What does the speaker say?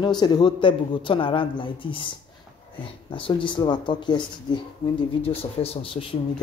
Know say the whole table go turn around like this. Na so Gistlover talk yesterday when the video surfaced on social media.